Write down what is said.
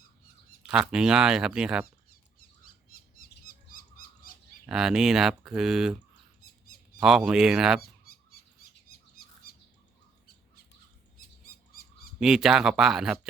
ถักง่ายๆครับนี่ครับ นี่นะครับคือ พ่อผมเองนะครับ นี่จ้างเขาป้านะครับ